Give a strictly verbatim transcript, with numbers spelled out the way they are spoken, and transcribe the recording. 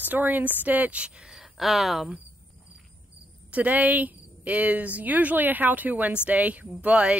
Story and Stitch. Um, today is usually a How-To Wednesday, but